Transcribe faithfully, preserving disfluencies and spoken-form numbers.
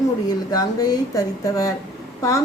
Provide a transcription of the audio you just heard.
முடியில் கங்கையை தரித்தவர். பாம்பு.